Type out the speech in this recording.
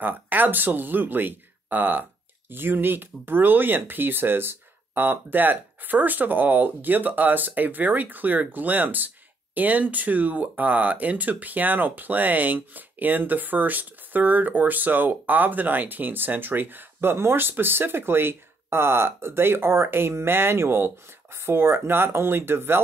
absolutely unique, brilliant pieces that, first of all, give us a very clear glimpse into piano playing in the first third or so of the 19th century, but more specifically, they are a manual for not only